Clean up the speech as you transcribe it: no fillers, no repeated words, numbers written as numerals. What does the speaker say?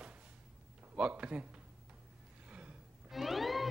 What? Okay.